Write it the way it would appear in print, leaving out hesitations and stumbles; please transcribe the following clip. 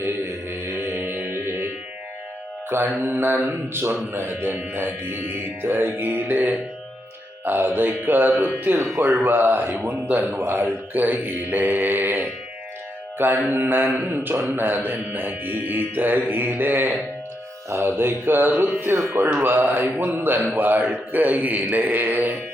கண்ணன் சொன்னதென்ன கீதையிலே, அதை கருத்தில் கொள்வாய் உந்தன் வாழ்க்கையிலே. கண்ணன் சொன்னதென்ன கீதையிலே, அதை கருத்தில் கொள்வாய் உந்தன் வாழ்க்கையிலே.